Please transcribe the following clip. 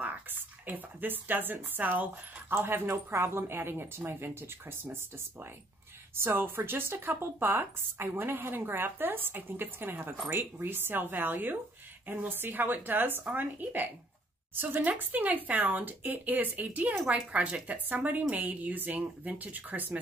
Box. If this doesn't sell, I'll have no problem adding it to my vintage Christmas display. So for just a couple bucks, I went ahead and grabbed this. I think it's gonna have a great resale value, and we'll see how it does on eBay. So the next thing I found, it is a DIY project that somebody made using vintage Christmas